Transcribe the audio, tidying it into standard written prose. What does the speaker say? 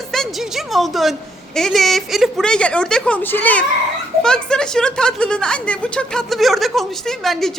Sen civciv mi oldun? Elif, Elif buraya gel. Ördek olmuş Elif. Baksana şunun tatlılığına anne. Bu çok tatlı bir ördek olmuş değil mi anneciğim?